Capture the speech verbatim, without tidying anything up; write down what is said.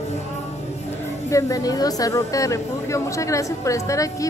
Bienvenidos a Roca de Refugio. Muchas gracias por estar aquí.